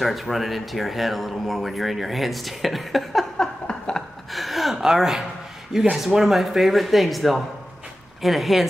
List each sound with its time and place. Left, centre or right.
0.0 s speech: centre
3.6 s a sound: centre
4.3 s gasp: centre
4.7 s speech: centre